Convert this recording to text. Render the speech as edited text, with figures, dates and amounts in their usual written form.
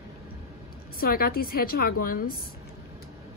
So I got these hedgehog ones.